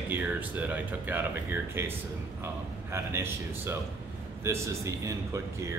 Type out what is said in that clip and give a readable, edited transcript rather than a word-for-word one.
Gears that I took out of a gearcase and had an issue. So this is the input gear.